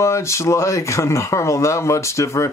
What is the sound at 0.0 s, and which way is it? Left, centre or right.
Speech, left.